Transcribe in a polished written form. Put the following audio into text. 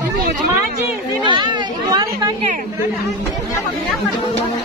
Om Haji, sini. Ibu Wali pake.